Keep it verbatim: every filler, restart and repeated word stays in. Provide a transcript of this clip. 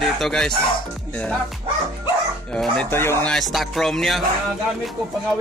Dito guys. Yan. Yun, ito yung uh, stock room niya. Gamit ko.